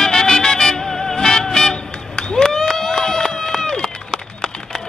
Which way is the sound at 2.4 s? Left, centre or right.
Centre.